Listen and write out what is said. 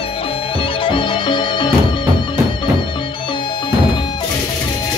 (no speech)